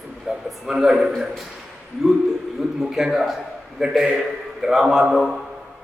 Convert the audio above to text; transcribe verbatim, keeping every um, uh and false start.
Doctor Suman గారు చెప్పినట్టు youth youth ముఖ్యంగా, ఎందుకంటే గ్రామాల్లో.